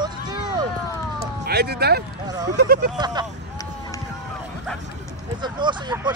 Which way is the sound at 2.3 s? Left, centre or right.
Centre.